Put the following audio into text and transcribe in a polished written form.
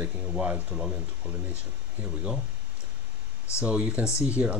Taking a while to log into Pollination. Here we go. So you can see here.